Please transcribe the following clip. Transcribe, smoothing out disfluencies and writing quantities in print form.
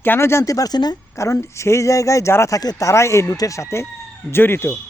কেন জানতে পারছি না? কারণ সেই জায়গায় যারা থাকে তারাই এই লুটের সাথে জড়িত।